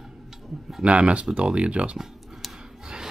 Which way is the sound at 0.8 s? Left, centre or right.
Right.